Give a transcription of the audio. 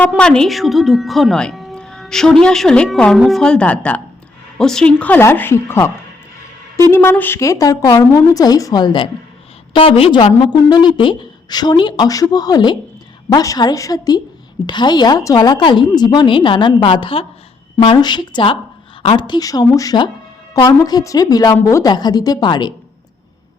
মানে শুধু দুঃখ নয়, শনি আসলে কর্মফল দাতা ও শৃঙ্খলার শিক্ষক। তিনি মানুষকে তার কর্ম অনুযায়ী ফল দেন। তবে জন্মকুণ্ডলিতে শনি অশুভ হলে বা সাড়ে সাতি ঢাইয়া চলাকালীন জীবনে নানান বাধা, মানসিক চাপ, আর্থিক সমস্যা, কর্মক্ষেত্রে বিলম্ব দেখা দিতে পারে।